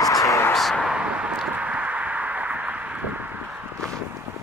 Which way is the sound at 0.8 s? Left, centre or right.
Centre.